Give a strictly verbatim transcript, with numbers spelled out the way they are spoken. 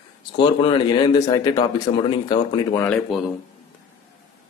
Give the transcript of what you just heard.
Score பண்ணணும்னு நினைக்கிறீங்கன்னா இந்த செலக்டட் டாபிக்ஸை மட்டும் நீங்கள் கவர் பண்ணிட்டு போனாலே போதும்.